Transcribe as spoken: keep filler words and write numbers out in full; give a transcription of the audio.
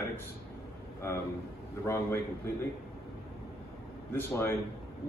Um, the wrong way completely. This wine.